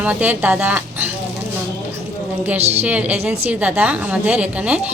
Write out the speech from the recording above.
আমাদের দাদা, গ্যাসের এজেন্সির দাদা আমাদের এখানে।